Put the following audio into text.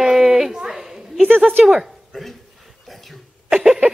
He says, let's do more. Ready? Thank you.